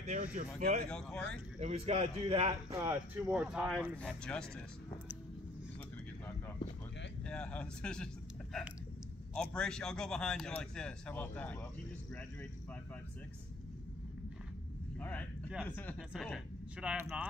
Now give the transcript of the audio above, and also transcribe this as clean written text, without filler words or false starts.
There with your foot. Go, Corey? And we just gotta do that two more times. Justice. He's looking to get knocked off his foot. Okay. Yeah. I'll brace you. I'll go behind you like this. How about that? He just graduate to 5.56. All right. Yes. That's okay. Should I have not?